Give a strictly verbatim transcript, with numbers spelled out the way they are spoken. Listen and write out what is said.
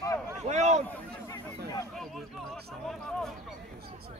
Play on.